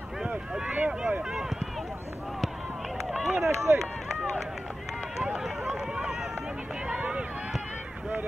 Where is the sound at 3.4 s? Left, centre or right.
Right.